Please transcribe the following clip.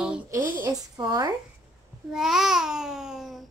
A is for? Red.